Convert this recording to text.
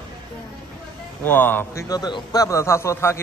对啊。哇，飞哥都，怪不得他说他给。